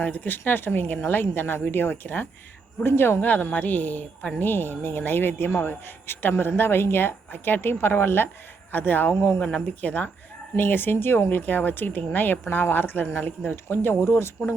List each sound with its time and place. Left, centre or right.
0.0 s speech: left
2.8 s speech: left
3.2 s speech: left
4.4 s speech: left
9.4 s speech: left
10.6 s speech: left